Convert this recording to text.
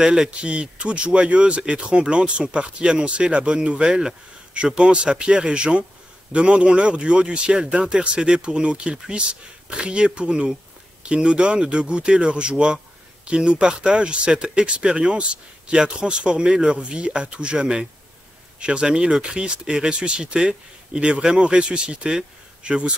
Celles qui, toutes joyeuses et tremblantes, sont parties annoncer la bonne nouvelle. Je pense à Pierre et Jean. Demandons-leur du haut du ciel d'intercéder pour nous, qu'ils puissent prier pour nous, qu'ils nous donnent de goûter leur joie, qu'ils nous partagent cette expérience qui a transformé leur vie à tout jamais. Chers amis, le Christ est ressuscité, il est vraiment ressuscité. Je vous